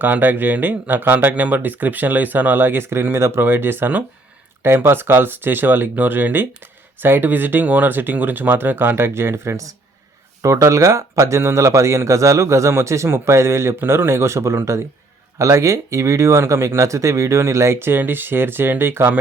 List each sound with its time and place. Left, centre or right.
0.0 s speech: right